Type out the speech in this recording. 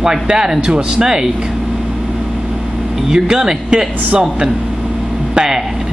Like that into a snake, you're gonna hit something bad.